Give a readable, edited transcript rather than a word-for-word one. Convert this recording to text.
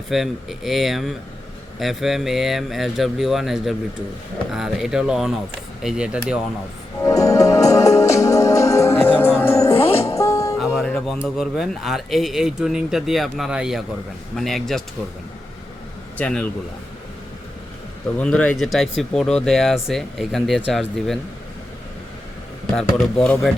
FM AM, FM AM, SW1, SW2। আর এটা হলো on of, এই যে এটা দিয়ে অন অফ, এটা হলো অন অফ। আবার এটা বন্ধ করবেন। আর এই টিউনিংটা দিয়ে আপনারা ইয়া করবেন, মানে অ্যাডজাস্ট করবেন চ্যানেলগুলা। তো বন্ধুরা, এই যে টাইপ সি পোর্টও দেয়া আছে, এখান দিয়ে চার্জ দিবেন। তারপরে বড় ব্যাটারি।